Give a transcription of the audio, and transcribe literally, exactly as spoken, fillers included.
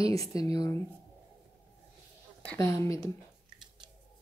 İstemiyorum. Beğenmedim.